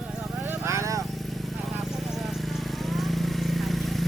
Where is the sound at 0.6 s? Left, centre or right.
Right.